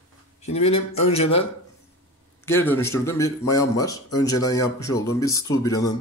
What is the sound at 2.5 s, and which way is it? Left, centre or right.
A man's voice, centre.